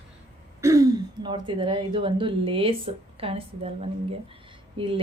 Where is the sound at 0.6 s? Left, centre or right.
Centre.